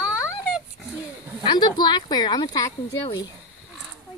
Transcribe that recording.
That's cute. I'm the black bear. I'm attacking Joey.